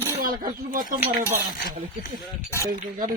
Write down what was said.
వాళ్ళ ఖర్చులు మొత్తం మనమే భరించాలి. కానీ.